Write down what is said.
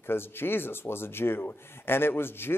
Because Jesus was a Jew. And it was Jews.